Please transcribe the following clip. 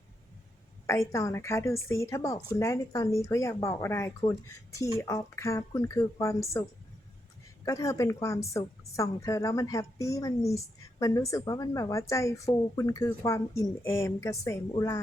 ไปต่อนะคะ ดูซิถ้าบอกคุณได้ในตอนนี้เขาอยากบอกอะไรคุณ Three of Cups คุณคือความสุข ก็เธอเป็นความสุขส่องเธอแล้วมัน happy มันรู้สึกว่ามันแบบว่าใจฟู คุณคือความอิ่มเอมเกษมอุรา